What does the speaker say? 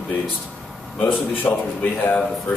Beast. Most of the shelters we have, the first